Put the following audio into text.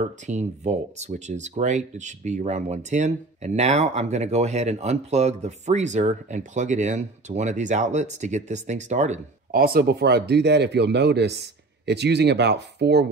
113 volts, which is great. It should be around 110. And now I'm gonna go ahead and unplug the freezer and plug it in to one of these outlets to get this thing started. Also, before I do that, if you'll notice, it's using about 4